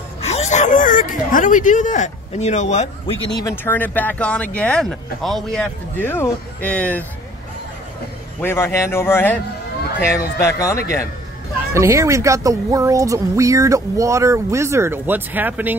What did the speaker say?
How does that work? How do we do that? And you know what? We can even turn it back on again. All we have to do is wave our hand over our head. The candle's back on again. And here we've got the world's weird water wizard. What's happening?